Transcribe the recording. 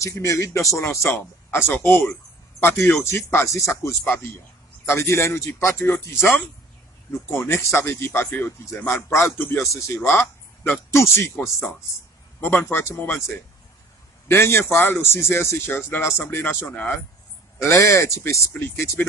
I merit dan son lansanm, as a whole. Patriyotik pa zis akoz paviyon. Savedir ler nou dir patriotism, nou konnen ki savedir patriotism. I'm proud to be a Seselwa dan tou sirkonstans. Mon bann frer, mon bann ser. Dernyen fwa, lo size Air Seychelles dan Lasanble Nasyonal, ler ti pe eksplike, ti pe